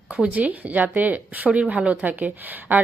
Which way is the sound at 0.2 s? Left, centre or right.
Right.